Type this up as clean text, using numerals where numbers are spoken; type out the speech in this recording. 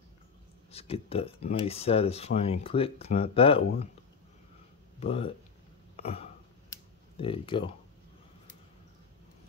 Let's get that nice satisfying click. Not that one, but there you go.